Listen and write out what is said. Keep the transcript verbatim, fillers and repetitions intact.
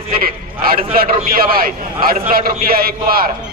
अड़सठ रुपया भाई, अड़सठ रुपया एक बार।